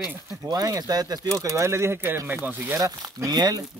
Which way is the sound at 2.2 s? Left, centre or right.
Right.